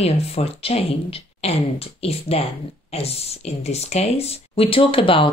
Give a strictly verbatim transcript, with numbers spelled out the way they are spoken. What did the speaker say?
for change, and if then, as in this case, we talk about